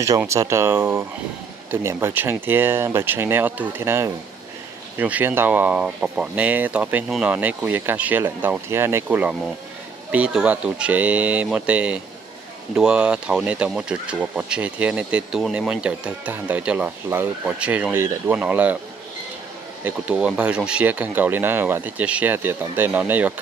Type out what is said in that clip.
Zoo txog rau tus niam npawg Tsheej thiab npawg Tsheej neb ob tug thiab nawb. Zoo siab ntau os, pom pom neb tau ob peb hnub no neb kuj yuav kaj siab lawm ntau thiab neb kuj los mus pib tu vaj tu tsev muab tej duab thaum neb tau muab tsuav tsuav pov tseg thiab neb tej tub neb muab ncaws tawg tag ntawd coj los hlawv pov tseg zoo li daim duab no lawm. Es kuv tus ua npawg zoo siab kawg nkaus li na, vam thiab cia siab hais tias tom ntej no neb yuav.